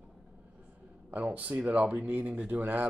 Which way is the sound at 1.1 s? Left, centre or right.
Right.